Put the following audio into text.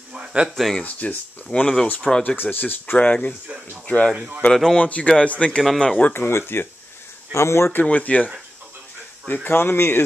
That thing is just one of those projects that's just dragging and dragging. But I don't want you guys thinking I'm not working with you. I'm working with you. The economy is